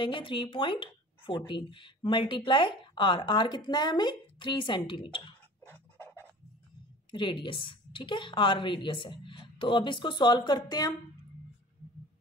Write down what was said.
3.14 multiply are, are कितना है हमें 3 सेंटीमीटर रेडियस, ठीक है, are radius है। तो अब इसको सॉल्व करते हैं हम।